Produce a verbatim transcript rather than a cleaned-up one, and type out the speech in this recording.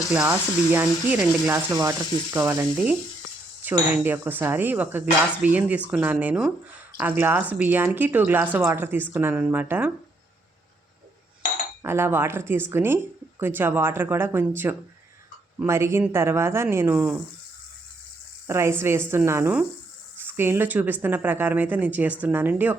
Glass బియ్యానికి రెండు గ్లాసుల వాటర్ తీసుకోవాలండి. చూడండి, ఒకసారి ఒక గ్లాస్ బియ్యం తీసుకున్నాను నేను. ఆ గ్లాస్ బియ్యానికి two glass water తీసుకున్నాను అనమాట. అలా వాటర్ తీసుకుని కొంచెం ఆ వాటర్ కూడా కొంచెం మరిగిన తర్వాత నేను రైస్ వేస్తున్నాను. స్క్రీన్లో చూపిస్తున్న ప్రకారం అయితే నేను చేస్తున్నానండి.